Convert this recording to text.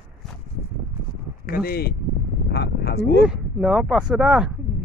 Cadê? Rasgou? Ih, não, passou da.